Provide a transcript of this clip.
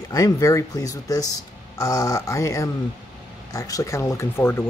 I am very pleased with this. I am actually kind of looking forward to